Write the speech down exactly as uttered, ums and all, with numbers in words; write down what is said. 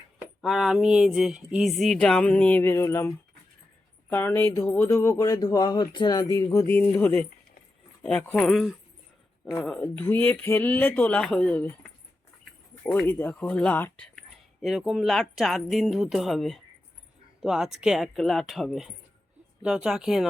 আর আমি এই যে ইজি ডাম নিয়ে বেরোলাম, কারণ এই ধোবো ধোবো করে ধোয়া হচ্ছে না দীর্ঘদিন ধরে। এখন ধুয়ে ফেললে তোলা হয়ে যাবে। ওই দেখো লাট, এরকম লাট চার দিন ধুতে হবে, তো আজকে এক লাট হবে। যাও চা খেয়ে নাও।